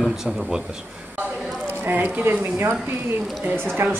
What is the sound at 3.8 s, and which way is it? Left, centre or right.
Speech, right.